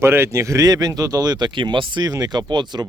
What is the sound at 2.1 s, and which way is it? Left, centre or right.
Speech, right.